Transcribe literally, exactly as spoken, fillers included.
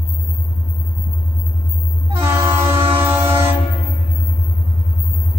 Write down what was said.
(no speech)